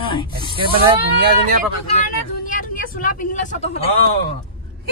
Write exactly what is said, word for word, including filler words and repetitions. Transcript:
একেবাৰে ধুনীয়া ধুনীয়া পাবা। সেইটো কাৰণে ধুনীয়া ধুনীয়া চোলা পিন্ধি লৈছ তহঁতে। অ।